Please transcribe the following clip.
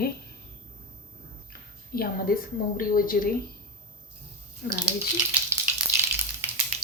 यामध्येच मोहरी व जिरे घालायची.